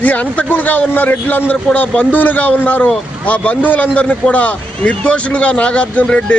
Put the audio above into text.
ఈ హంతకులుగా ఉన్న రెడ్లందరూ కూడా బంధువులుగా ఉన్నారు. ఆ బంధువులందరినీ కూడా నిర్దోషులుగా నాగార్జున రెడ్డి.